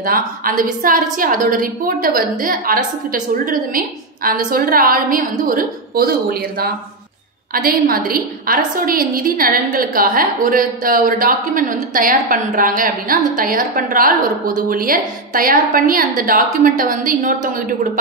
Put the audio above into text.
தான். அந்த விசாரித்து அதோட ரிப்போர்ட்டை வந்து அரசுக்கிட்ட சொல்கிறதுமே அந்த சொல்கிற ஆளுமே வந்து ஒரு பொது ஊழியர் தான். அதே மாதிரி அரசுடைய நிதி நலன்களுக்காக ஒரு டாக்குமெண்ட் வந்து தயார் பண்ணுறாங்க அப்படின்னா அந்த தயார் பண்ணுற ஆள் ஒரு பொது ஊழியர். தயார் பண்ணி அந்த டாக்குமெண்ட்டை வந்து இன்னொருத்தவங்க கிட்ட கொடுப்பாங்க.